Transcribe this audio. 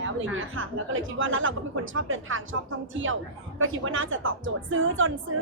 อะไรอย่างเงี้ยค่ะ แล้วก็เลยคิดว่าแล้วเราก็เป็นคนชอบเดินทางชอบท่องเที่ยว ก็คิดว่าน่าจะตอบโจทย์ซื้อจนซื้อ